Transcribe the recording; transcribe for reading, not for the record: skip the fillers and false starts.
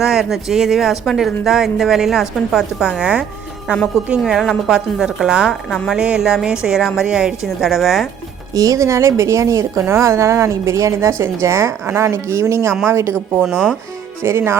தான் இருந்துச்சு. இதுவே ஹஸ்பண்ட் இருந்தால் இந்த வேலையெல்லாம் ஹஸ்பண்ட் பார்த்துப்பாங்க. நம்ம குக்கிங் வேலை நம்ம பார்த்துருந்துருக்கலாம். நம்மளே எல்லாமே செய்கிற மாதிரி ஆயிடுச்சு இந்த தடவை. ஈதுனாலே பிரியாணி இருக்கணும். அதனால் நான் அன்றைக்கி பிரியாணி தான் செஞ்சேன். ஆனால் அன்றைக்கி ஈவினிங் அம்மா வீட்டுக்கு போகணும். சரி, நான்.